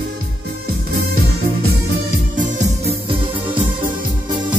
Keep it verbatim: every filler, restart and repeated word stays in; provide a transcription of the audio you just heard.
(no speech)